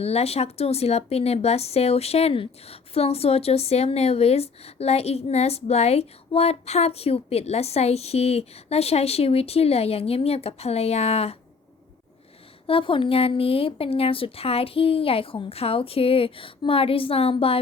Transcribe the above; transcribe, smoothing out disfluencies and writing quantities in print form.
และชักจูงศิลปินในบรัสเซลส์ เช่น ฟรองซัว โจเซฟ เนวิส และอิกนัซ ไบลค์ วาดภาพคิวปิดและไซคี และใช้ชีวิตที่เหลืออย่างเงียบ ๆ กับภรรยา และผลงานนี้เป็นงานสุดท้ายที่ยิ่งใหญ่ของเขาคือ Martyrdom by